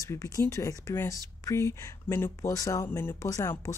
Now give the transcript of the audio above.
We begin to experience pre-menopausal, menopausal, and